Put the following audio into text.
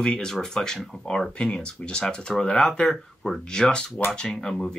Is a reflection of our opinions. We just have to throw that out there. We're just watching a movie.